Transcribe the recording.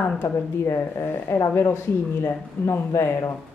per dire, era verosimile, non vero.